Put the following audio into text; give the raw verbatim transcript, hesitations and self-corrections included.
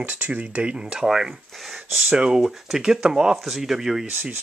To the date and time. So to get them off the Z W E C.